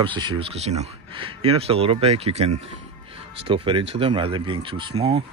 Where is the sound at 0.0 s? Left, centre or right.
Centre.